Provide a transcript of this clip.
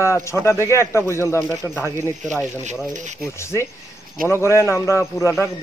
6টা থেকে 1টা পর্যন্ত আমরা একটা ঢাকি নৃত্যের আয়োজন করছি। মনে করেন আমরা পুরাটা।